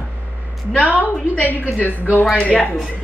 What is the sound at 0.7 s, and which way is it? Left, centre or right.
Speech, left.